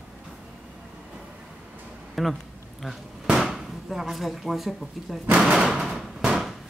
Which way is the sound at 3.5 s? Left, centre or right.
Centre.